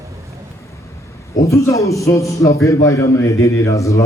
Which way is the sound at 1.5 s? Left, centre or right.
Left.